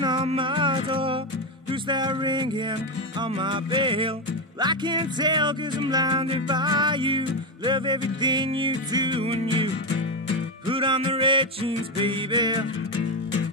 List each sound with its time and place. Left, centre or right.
0.0 s music: centre
10.7 s music: centre